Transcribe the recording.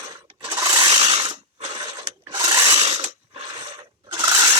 (no speech)